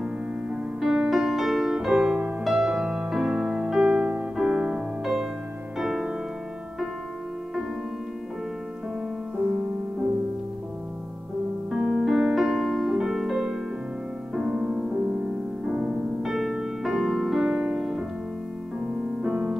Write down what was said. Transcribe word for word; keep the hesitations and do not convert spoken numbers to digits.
(no speech)